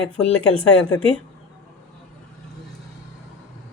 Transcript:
Full ಕೆಲಸ ಇರ್ತೈತಿ.